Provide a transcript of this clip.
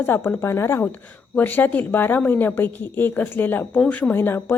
आपण पाहणार आहोत. वर्षातील 12 महिन्यापैकी एक असलेला पौष महिना.